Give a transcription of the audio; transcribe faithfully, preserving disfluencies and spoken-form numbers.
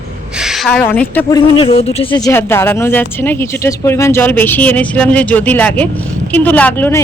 আর অনেকটা পরিমাণে রোদ উঠেছে যে আর দাঁড়ানো যাচ্ছে না। কিছুটা পরিমাণ জল বেশি এনেছিলাম যে যদি লাগে, কিন্তু লাগলো না।